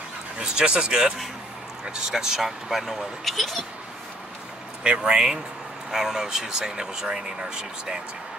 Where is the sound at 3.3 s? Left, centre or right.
Centre.